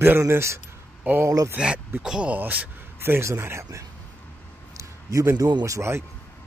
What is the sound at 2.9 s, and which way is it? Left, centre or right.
Speech, right.